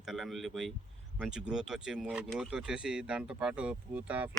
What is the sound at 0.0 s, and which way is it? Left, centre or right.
Speech, centre.